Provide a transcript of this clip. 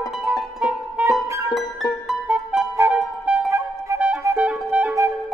(no speech)